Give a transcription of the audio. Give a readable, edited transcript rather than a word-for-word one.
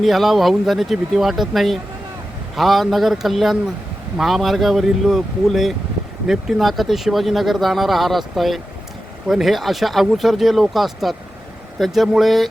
ह्याला वाहून जाण्याची भीती वाटत नाही. हा नगर कल्याण महामार्गावरील पूल आहे. नेप्ती नाका ते शिवाजीनगर जाणारा हा रस्ता आहे. पण हे अशा अगोचर जे लोक असतात त्यांच्यामुळे.